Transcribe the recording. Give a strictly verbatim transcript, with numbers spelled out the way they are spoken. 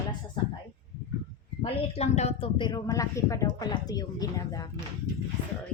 Sasakay. Maliit lang daw to pero malaki pa daw pala to yung ginagamit. So,